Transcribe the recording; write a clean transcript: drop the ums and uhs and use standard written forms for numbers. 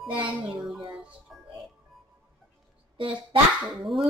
Then you just wait. That's